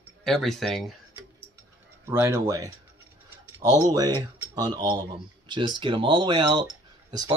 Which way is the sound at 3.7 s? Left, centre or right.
Centre.